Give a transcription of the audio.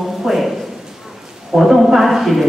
会活动发起人。